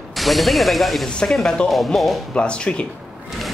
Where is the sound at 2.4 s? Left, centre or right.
Centre.